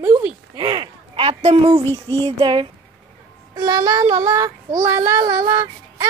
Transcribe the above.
Movie. At the movie theater. La la la la la la la la.